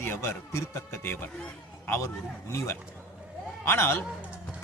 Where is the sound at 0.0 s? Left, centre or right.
Left.